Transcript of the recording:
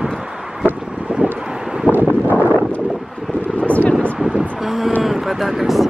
Вода красивая.